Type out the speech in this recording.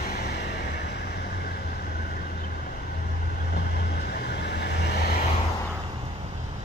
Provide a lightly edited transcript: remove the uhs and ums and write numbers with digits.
(no speech)